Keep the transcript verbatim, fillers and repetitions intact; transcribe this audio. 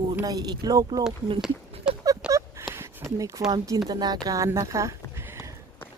ในอีกโลกโลกหนึ่ง ในความจินตนาการนะคะ